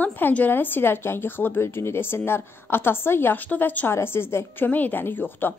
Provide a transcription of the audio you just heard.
Pəncərəni silərkən yıxılıb öldüyünü desinlər. Atası yaşlı və çarəsizdir, kömək edəni yoxdur.